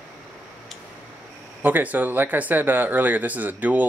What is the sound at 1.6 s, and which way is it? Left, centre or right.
Speech, right.